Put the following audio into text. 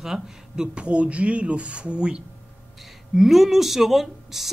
De produire le fruit. Nous, nous serons.